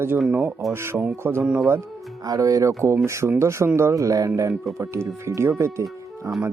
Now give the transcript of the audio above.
জন্য অসংখ্য ধন্যবাদ। আরও এরকম সুন্দর সুন্দর ল্যান্ড অ্যান্ড প্রপার্টির ভিডিও পেতে আমাদের।